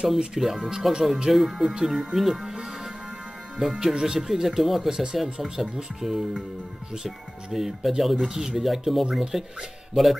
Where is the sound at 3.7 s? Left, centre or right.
Centre.